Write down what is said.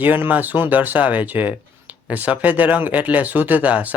જીવનમાં શું દર્શાવે છે? સફેદ રંગ એટલે શુદ્ધતા.